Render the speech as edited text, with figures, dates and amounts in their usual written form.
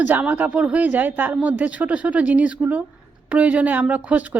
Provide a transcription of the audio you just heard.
জামা কাপড় হয়ে যায়, তার মধ্যে ছোট ছোট জিনিসগুলো প্রয়োজনে আমরা খোঁজ করি।